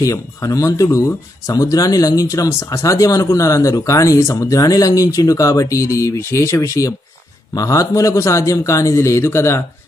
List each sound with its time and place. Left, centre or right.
0.0 s a man's voice: left